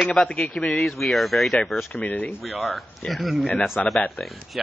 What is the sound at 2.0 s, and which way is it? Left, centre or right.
Speech, left.